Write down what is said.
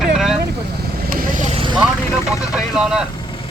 மாநில பொதுச் செயலாளர்.